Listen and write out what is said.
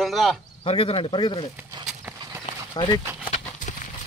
పరిగెత్తరండి పరిగెత్తరండి.